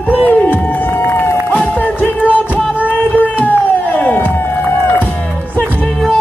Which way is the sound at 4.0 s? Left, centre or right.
Left.